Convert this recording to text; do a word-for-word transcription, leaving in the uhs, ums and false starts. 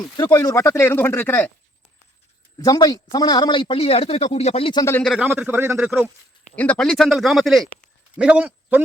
திருக்கோயிலூர் வட்டத்திலே இருந்து கொண்டிருக்கிற ஜம்பை சமண அறமலை பள்ளியை அடுத்திருக்கக்கூடிய பள்ளிச்சந்தல் என்கிற கிராமத்திற்கு வருகை தந்திருக்கிறோம். இந்த பள்ளிச்சந்தல் கிராமத்திலே மிகவும்.